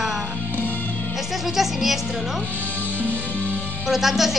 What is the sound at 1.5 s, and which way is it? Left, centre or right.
Speech, centre.